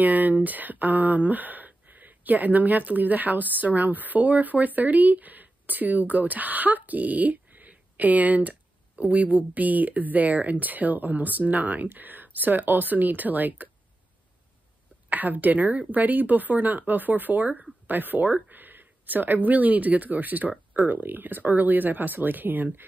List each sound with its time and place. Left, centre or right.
0.0 s speech: right
15.0 s speech: right